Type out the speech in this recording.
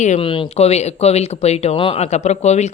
கோவிலுக்கு போயிட்டோம். அதுக்கப்புறம் கோவிலுக்கு.